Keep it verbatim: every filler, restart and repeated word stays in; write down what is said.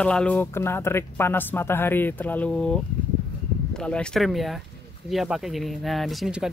Terlalu kena terik panas matahari, terlalu terlalu ekstrim ya. Jadi ya pakai gini. Nah, di sini juga.